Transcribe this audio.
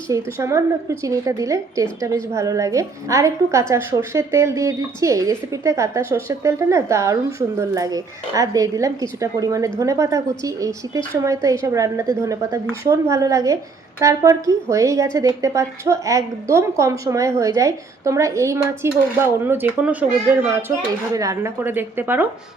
সেহেতু সামান্য একটু চিনিটা দিলে টেস্টটা বেশ ভালো লাগে। আর একটু কাঁচা সর্ষের তেল দিয়ে দিচ্ছি। এই রেসিপিতে কাঁচা সর্ষের তেলটা না দারুণ সুন্দর লাগে। আর দিয়ে দিলাম কিছুটা পরিমাণে ধনেপাতা কুচি। এই শীতের সময় তো এইসব রান্নাতে ধনেপাতা ভীষণ ভালো লাগে। তারপর কি হয়েই গেছে, দেখতে পাচ্ছ একদম কম সময়ে হয়ে যায়। তোমরা এই মাছই হোক বা অন্য যে কোনো সমুদ্রের মাছ হোক, এইভাবে রান্না করে দেখতে পারো।